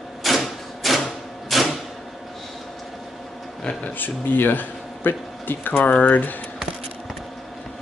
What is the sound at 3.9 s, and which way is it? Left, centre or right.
Speech, left.